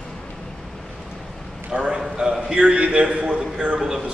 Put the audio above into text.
All right. Hear ye therefore the parable of the